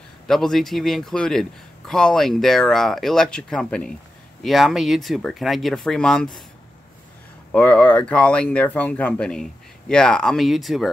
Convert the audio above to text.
Double ZTV included, calling their electric company. Yeah, I'm a YouTuber. Can I get a free month? Or calling their phone company. Yeah, I'm a YouTuber.